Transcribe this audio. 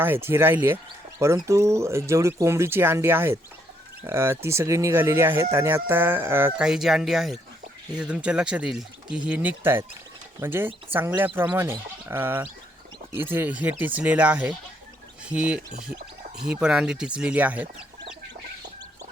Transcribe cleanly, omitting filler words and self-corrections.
आहेत ही राहिली आहे, परंतु जेवढी कोंबडीची अंडी आहेत ती सगळी निघालेली आहेत. आणि आता काही जी अंडी आहेत इथे तुमच्या लक्षात येईल की ही निघत आहेत, म्हणजे चांगल्या प्रमाणे इथे हे टिचलेलं आहे. ही ही ही पण अंडी टिचलेली आहेत.